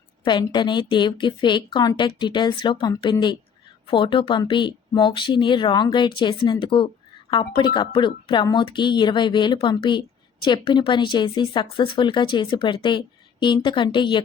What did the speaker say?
వెంటనే దేవ్కి fake contact డీటెయిల్స్లో పంపింది. Photo పంపి మోక్షిని రాంగ్ గైడ్ చేసినందుకు అప్పటికప్పుడు ప్రమోద్కి 20,000 పంపి చెప్పిన పని చేసి సక్సెస్ఫుల్గా చేసి పెడితే ఇంతకంటే.